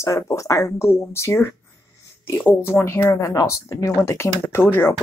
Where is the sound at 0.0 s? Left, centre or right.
Left.